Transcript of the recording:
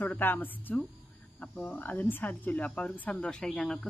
ഇവിടെ താമസിച്ചു. അപ്പോൾ അതിന് സാധിച്ചല്ലോ. അപ്പോൾ അവർക്ക് സന്തോഷമായി, ഞങ്ങൾക്ക്.